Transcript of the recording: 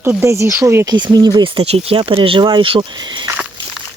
Тут десь зійшов якийсь, мені вистачить. Я переживаю, що.